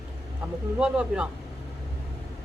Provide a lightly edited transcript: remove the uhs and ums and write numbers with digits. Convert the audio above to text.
ตำบักหุ่งนัวๆ พี่น้อง